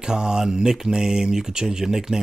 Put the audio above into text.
Icon, nickname. You could change your nickname.